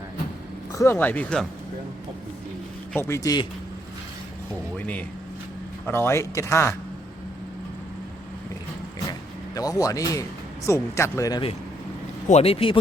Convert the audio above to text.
เครื่องอะไรพี่เครื่อง เครื่อง 6 BG 6 BG โอ้โหนี่175นี่เป็นไง แต่ว่าหัวนี่สูงจัดเลยนะพี่ หัวนี่พี่